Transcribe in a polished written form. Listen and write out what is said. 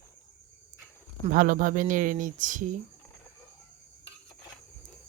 ভালোভাবে নেড়ে নিচ্ছি।